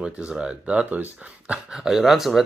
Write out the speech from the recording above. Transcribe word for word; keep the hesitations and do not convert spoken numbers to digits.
Израиль, да, то есть, а иранцы в